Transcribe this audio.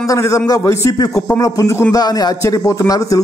అందని విధంగా వైసీపీ కుప్పంలో పుంజుకుందా అని ఆశ్చర్యపోతున్నారు తెలుగు.